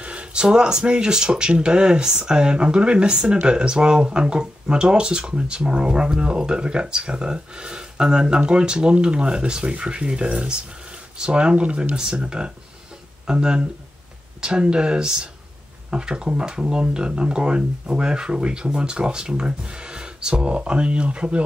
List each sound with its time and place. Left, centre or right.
0.0 s speech: right